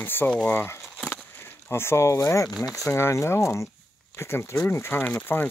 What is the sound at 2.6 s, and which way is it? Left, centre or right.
Speech, left.